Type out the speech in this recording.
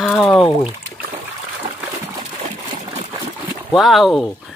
Wow. Wow.